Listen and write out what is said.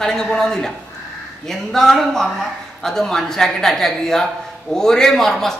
കലങ്ങി പോകണമെന്നില്ല. എന്താണ് മർമ്മ അത് മനസ്സിലാക്കിയിട്ട് അറ്റാക്ക് ചെയ്യുക. ഓരോ മർമ്മ.